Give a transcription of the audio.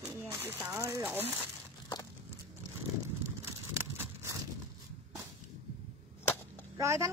Chị sợ lộn. Rồi Thanh.